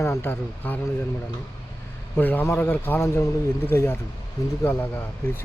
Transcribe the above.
అంటారు కారణ జన్ముడని. మరి రామారావు గారు కారణ జన్ముడు ఎందుకు అయ్యారు, ఎందుకు అలాగా పిలిచి?